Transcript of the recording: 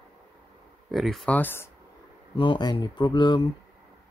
Very fast, no any problem.